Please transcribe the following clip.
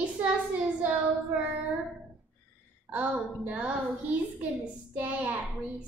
Recess is over. Oh no, he's gonna stay at recess.